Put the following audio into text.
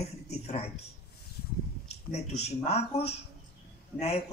Μέχρι τη Θράκη. Με τους συμμάχους να έχουν.